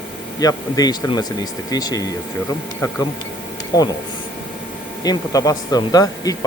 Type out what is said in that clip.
Değiştirmesini istediği şeyi yazıyorum. Takım 10 olsun. Input'a bastığımda ilk